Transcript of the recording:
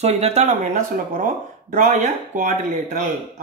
So இதைத்தான் நம்ம என்ன சொல்ல போகிறோம், ட்ரா எ குவாட்ரிலேட்ரல்.